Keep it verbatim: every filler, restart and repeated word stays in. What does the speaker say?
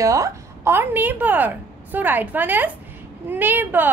Or neighbor? So right one is neighbor.